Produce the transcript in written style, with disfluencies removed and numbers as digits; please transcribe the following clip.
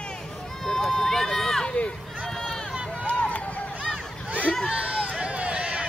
Cerca, sin falta, que no tire.